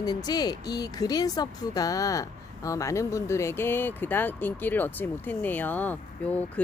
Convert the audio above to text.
했는지 이 그린서프가 많은 분들에게 그닥 인기를 얻지 못했네요. 요.